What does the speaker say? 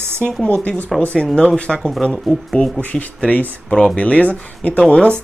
5 motivos para você não estar comprando o Poco X3 Pro, beleza? Então, antes